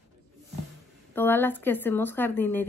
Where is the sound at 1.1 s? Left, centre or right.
Centre.